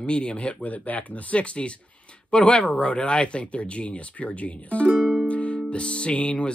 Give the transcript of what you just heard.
Medium hit with it back in the 60s. But whoever wrote it, I think they're genius, pure genius. The scene was